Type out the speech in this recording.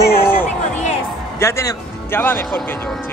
Yo tengo 10. Ya va mejor que yo,